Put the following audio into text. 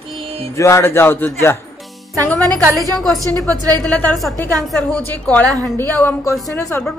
ଯୁଆଡେ ଯାଉଛୁ ଯା। ସାଙ୍ଗମାନେ, କାଲି ଯେଉଁ କ୍ୱେଶ୍ଚିନ୍ ପଚରାଇଥିଲା, ତାର ସଠିକ ଆନ୍ସର ହେଉଛି କଳାହାଣ୍ଡି। ଆଉ ଆମ କ୍ୱେଶ୍ଚିନ୍ର ସର୍ବ।